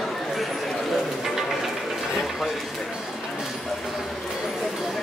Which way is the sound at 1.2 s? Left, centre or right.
Centre.